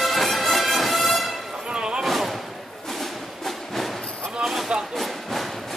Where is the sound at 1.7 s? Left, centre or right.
Right.